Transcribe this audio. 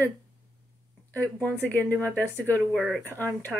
Once again, do my best to go to work. I'm tired.